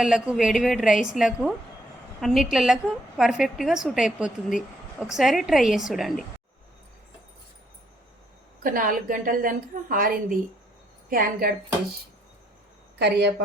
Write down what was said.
వేడి వేడి రైస్లకు అన్నిట్లకు పర్ఫెక్ట్గా సూట్ అయిపోతుంది. ఒకసారి ట్రై చేసి చూడండి. ఒక 4 గంటల దాకా ఆరింది. ఫ్యాన్ గడుపు చేసి కరివేపాకు.